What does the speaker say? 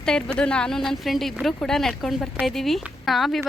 ಇರ್ಬೋದು, ನಾನು ನನ್ನ ಫ್ರೆಂಡ್ ಇಬ್ಬರು ಕೂಡ ನಡ್ಕೊಂಡು ಬರ್ತಾ ಇದ್ದೀವಿ. ನಾವಿವಾಗ.